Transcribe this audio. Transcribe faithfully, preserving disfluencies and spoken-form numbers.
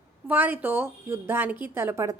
వారితో యుద్ధానికి తలపడతారు.